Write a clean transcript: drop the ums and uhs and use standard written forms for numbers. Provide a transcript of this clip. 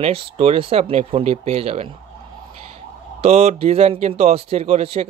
স্টোরেজে আপনি ফোনটি পেয়ে যাবেন। তো ডিজাইন কিন্তু অস্থির করেছে।